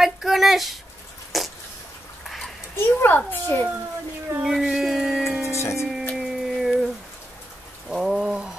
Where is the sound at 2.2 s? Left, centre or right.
Centre.